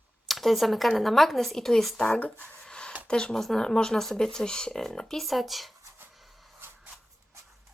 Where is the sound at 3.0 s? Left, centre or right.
Centre.